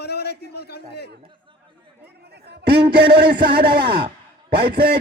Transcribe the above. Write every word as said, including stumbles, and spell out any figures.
तीन चेंडू आणि सहा धावा. पाहायचंय.